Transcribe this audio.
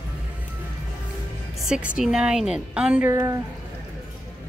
69 and under.